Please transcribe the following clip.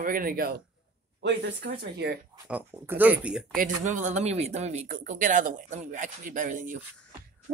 We're gonna go. Wait, there's cards right here. Oh, what could those be? Okay, just move. Let me read. Let me read. Go get out of the way. Let me read. I can read better than you.